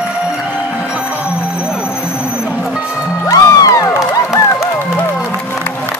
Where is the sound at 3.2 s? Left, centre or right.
Left.